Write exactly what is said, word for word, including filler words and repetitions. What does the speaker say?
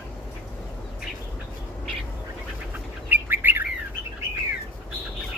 (no speech)